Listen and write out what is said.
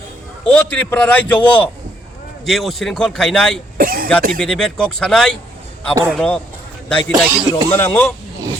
O Tripura rajyo o je osringkhol khainai, jati bedebed kok sanai, aborokno daiti daiti romna nango.